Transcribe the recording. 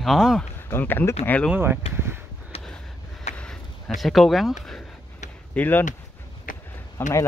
Đó, cận cảnh Đức Mẹ luôn các bạn. Sẽ cố gắng đi lên. Hôm nay là.